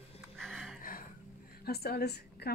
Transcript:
Hast du alles?